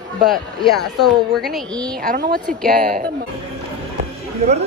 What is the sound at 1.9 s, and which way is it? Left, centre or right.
A woman's voice, right.